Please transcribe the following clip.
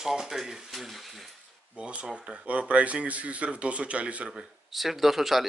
Soft है ये देखिए बहुत सॉफ्ट है। और प्राइसिंग इसकी सिर्फ 240 रुपये। सिर्फ 240।